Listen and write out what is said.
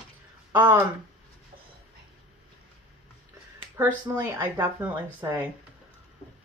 Personally, I definitely say